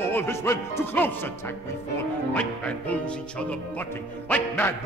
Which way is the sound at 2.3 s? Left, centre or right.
Centre.